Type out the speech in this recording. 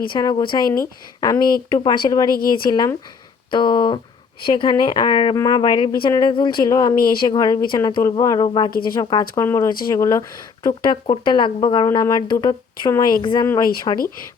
বিছানা গোছাইনি, আমি একটু পাশের বাড়ি গিয়েছিলাম, তো সেখানে আর মা বাইরের বিছানাটা তুলছিল, আমি এসে ঘরের বিছানা তুলবো। আরও বাকি যেসব কাজকর্ম রয়েছে সেগুলো টুকটাক করতে লাগবো, কারণ আমার 2টোর সময় এক্সাম, এই সরি।